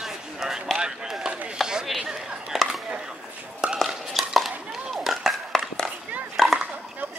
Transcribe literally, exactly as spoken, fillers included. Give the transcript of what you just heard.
All right. My bad. I know. It does. Nobody.